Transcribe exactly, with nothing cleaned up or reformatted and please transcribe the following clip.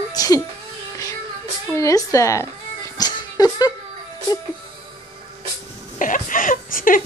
What is that?